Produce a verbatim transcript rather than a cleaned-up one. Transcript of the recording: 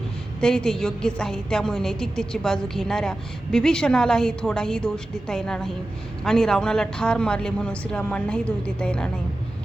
तरी ते योग्यच आहे. त्यामुळे नैतिकतेची बाजू घेणाऱ्या बिभीषणालाही थोडाही दोष देता येणार नाही आणि रावणाला ठार मारले म्हणून श्रीरामांनाही दोष देता येणार नाही.